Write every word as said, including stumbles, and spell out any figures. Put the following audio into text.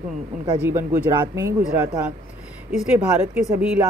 उनका जीवन गुजरात में ही गुजरा था, इसलिए भारत के सभी।